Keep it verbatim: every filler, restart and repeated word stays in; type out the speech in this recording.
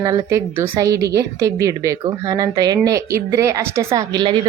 ತೆಗೆದು ಸೈಡಿಗೆ ತೆಗೆದಿಡಬೇಕು. ಆನಂತರ ಎಣ್ಣೆ ಇದ್ದರೆ ಅಷ್ಟೇ ಸಾಕು, ಇಲ್ಲದಿದ್ದರೆ.